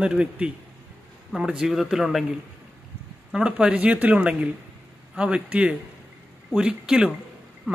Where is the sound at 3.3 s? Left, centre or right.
Centre.